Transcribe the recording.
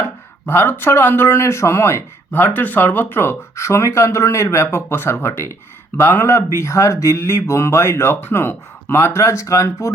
ভারত ছাড়ো আন্দোলনের সময় ভারতের সর্বত্র শ্রমিক আন্দোলনের ব্যাপক প্রসার ঘটে। বাংলা, বিহার, দিল্লি, বোম্বাই, লখনৌ, মাদ্রাজ, কানপুর,